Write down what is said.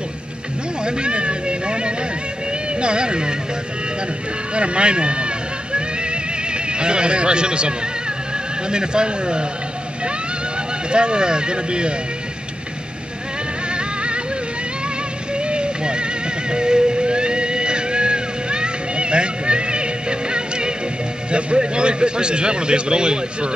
No, I mean in normal life. No, not in normal life. Not in my normal life. I feel like I'm gonna crash into something. I mean, if I were going to be a what? A banker. Well, I think the person should have one of these, but only for.